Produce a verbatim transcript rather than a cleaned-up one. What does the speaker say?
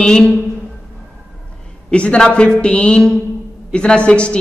इसी तरह फिफ्टीन, इसी तरह सोलह।